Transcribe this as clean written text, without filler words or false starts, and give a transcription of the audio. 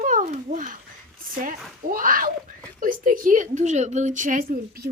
Вау, вау! Це вау! Ось такі дуже величезні.